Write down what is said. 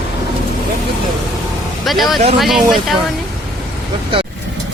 બતાવો મને, બતાવો ને. કટકા.